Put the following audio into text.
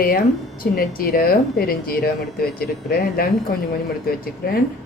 சின்ன சீரகம், பெருஞ்சீரகம் எடுத்து வச்சிருக்கிறேன். எல்லாம் கொஞ்சம் கொஞ்சம் எடுத்து வச்சுக்கிறேன்.